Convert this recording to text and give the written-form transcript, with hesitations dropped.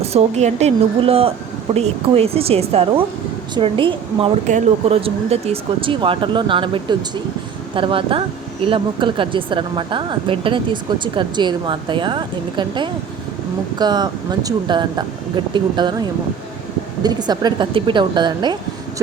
సోగి అంటే నువ్వుల పొడి ఎక్కువ వేసి చేస్తారు. చూడండి, మామిడికాయలు ఒకరోజు ముందే తీసుకొచ్చి వాటర్లో నానబెట్టి ఉంచి తర్వాత ఇలా ముక్కలు కట్ చేస్తారనమాట. వెంటనే తీసుకొచ్చి కట్ చేయదు మా అత్తయ్య, ఎందుకంటే ముక్క మంచిగా ఉంటుందంట, గట్టిగా ఉంటుందనో ఏమో. దీనికి సపరేట్ కత్తిపీట ఉంటుందండి.